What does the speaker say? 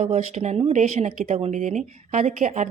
ಆಗುವಷ್ಟು ನಾನು ರೇಷನ್ ಅಕ್ಕಿ ತಗೊಂಡಿದ್ದೀನಿ. ಅದಕ್ಕೆ ಅರ್ಧ.